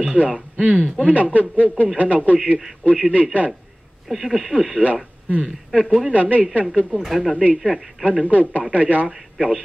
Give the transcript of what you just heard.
是啊。国民党共产党过去内战，它是个事实啊。哎，国民党内战跟共产党内战，它能够把大家表示。